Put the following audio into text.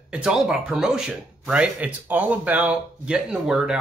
It's all about promotion, right? It's all about getting the word out.